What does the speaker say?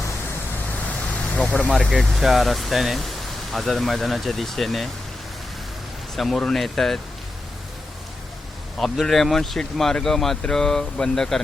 Crawford मार्केटच्या रस्त्याने आझाद मैदानाच्या दिशेने समोरून येत आहेत. अब्दुल रेहमान स्ट्रीट मार्ग मात्र बंद.